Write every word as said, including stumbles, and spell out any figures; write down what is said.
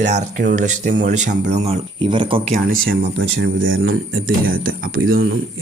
ആർക്കും ഒരു ലക്ഷത്തിന് മുകളിൽ ശമ്പളവും കാണും. ഇവർക്കൊക്കെയാണ് ക്ഷേമ പെൻഷൻ വിതരണം എത്തിച്ചേർത്ത്. അപ്പോൾ ഇതൊന്നും.